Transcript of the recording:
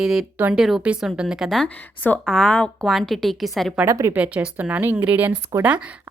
20 rupees ఉంటుంది కదా, so ఆ క్వాంటిటీకి సరిపడా ప్రిపేర్ చేస్తున్నాను. ఇంగ్రీడియంట్స్ కూడా.